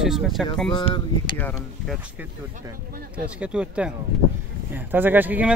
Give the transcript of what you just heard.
Chaqqanmiz. Piyozlar 2,5, kartoshka 4dan. Kartoshka 4dan. Toza kartoshka.